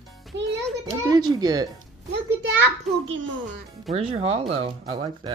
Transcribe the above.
Hey, look at that. What did you get? Look at that Pokemon. Where's your holo? I like that.